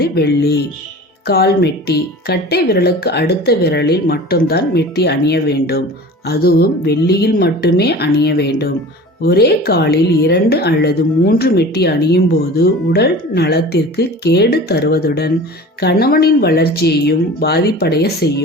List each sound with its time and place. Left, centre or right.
0.0 s a woman's voice: left